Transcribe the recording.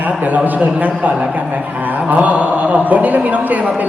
เดี๋ยวเราเชิญนั่งก่อนแล้วกันนะครับ อ๋อ วันนี้เรามีน้องเจมาเป็น